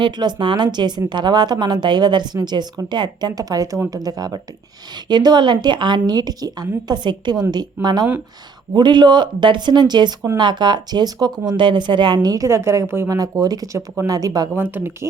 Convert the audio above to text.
నీటిలో స్నానం చేసిన తర్వాత మనం దైవ దర్శనం చేసుకుంటే అత్యంత ఫలితం ఉంటుంది. కాబట్టి ఎందువల్లంటే ఆ నీటికి అంత శక్తి ఉంది. మనం గుడిలో దర్శనం చేసుకున్నాక, చేసుకోకముందైనా సరే ఆ నీటి దగ్గరకు పోయి మన కోరిక చెప్పుకున్నది భగవంతునికి.